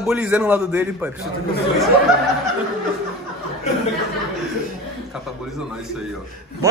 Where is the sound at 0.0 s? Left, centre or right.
Centre.